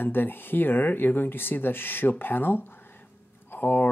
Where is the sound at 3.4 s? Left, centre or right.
Left.